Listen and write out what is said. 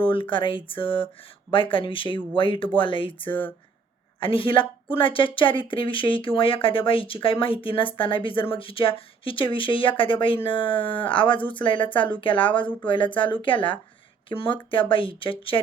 Troll करायचं, बायकांविषयी वाईट बोलायचं. आणि हिला कुणाच्या चारित्र्याविषयी किंवा एखाद्या बाईची काही माहिती नसताना बी जर मग हिच्याविषयी एखाद्या बाईनं आवाज उचलायला चालू केला, आवाज उठवायला चालू केला की मग त्या बाईच्या.